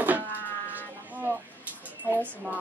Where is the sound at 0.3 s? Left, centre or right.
Left.